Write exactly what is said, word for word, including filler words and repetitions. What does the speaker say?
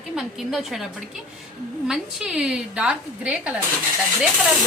మన కింద వచ్చేటప్పటికి మంచి dark grey colour అనమాట. Grey colour.